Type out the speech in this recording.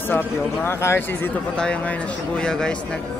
What's up, yo? Mga ka-RC, dito po tayo ngayon sa Shibuya, guys.